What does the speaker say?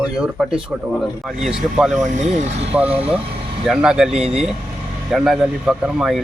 ఎవరు పట్టించుకోవటం ఉండదు. మాది ఇసుకపాలెం అండి. ఇసుకపాలెంలో జెండా గల్లీ. ఇది జెండా గల్లీ పక్కన మా